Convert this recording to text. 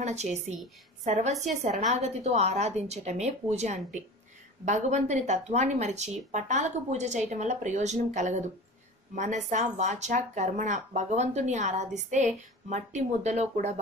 చేసి సర్వస్వ శరణాగతితో ఆరాధించటమే పూజ అంటే. భగవంతుని తత్వాన్ని మరిచి పటాలకు పూజ చేయటం వల్ల ప్రయోజనం కలగదు. మనస వాచ కర్మణ భగవంతుని ఆరాధిస్తే మట్టి ముద్దలో కూడా.